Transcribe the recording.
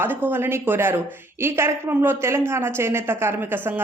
ఆదుకోవాలని కోరారు. ఈ కార్యక్రమంలో తెలంగాణ చేనేత కార్మిక సంఘం.